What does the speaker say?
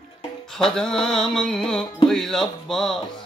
Qadamingni o'ylab bos.